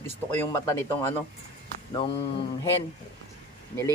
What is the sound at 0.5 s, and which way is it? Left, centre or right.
Speech, centre.